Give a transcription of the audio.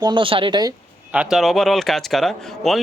সম্পূর্ণ শাড়িটাই আপনার ওভারঅল কাজ করা। অনলি।